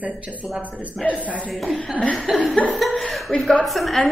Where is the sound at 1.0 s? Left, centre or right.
Centre.